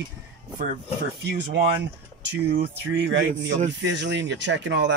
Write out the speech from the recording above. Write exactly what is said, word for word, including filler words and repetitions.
For, for fuse one, two, three, right? And you'll be Yes, yes. visually and you're checking all that.